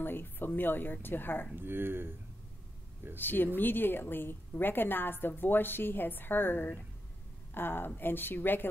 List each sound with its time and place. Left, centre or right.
0.0 s a woman's voice: left
1.5 s speech: right
3.2 s a woman's voice: left